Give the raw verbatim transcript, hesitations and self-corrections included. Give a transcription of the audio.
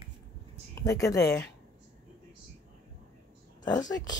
Look at there. Those are cute.